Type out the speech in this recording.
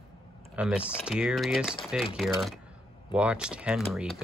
A mysterious figure watched Henry.